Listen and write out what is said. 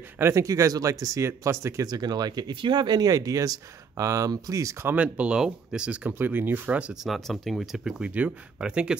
And I think you guys would like to see it. Plus the kids are going to like it. If you have any ideas, please comment below. This is completely new for us. It's not something we typically do, but I think it's